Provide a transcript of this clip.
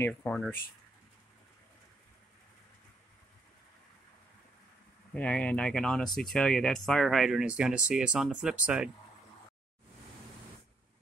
Of corners. And I can honestly tell you that fire hydrant is going to see us on the flip side.